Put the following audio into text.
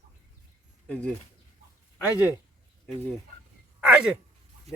এই যে। এই যে। এই যে। এই যে।